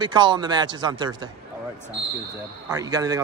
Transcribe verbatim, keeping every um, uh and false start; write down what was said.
Be calling the matches on Thursday. All right, sounds good, Zeb. All right, you got anything else?